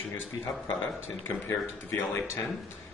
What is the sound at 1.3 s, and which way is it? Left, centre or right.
Speech, left.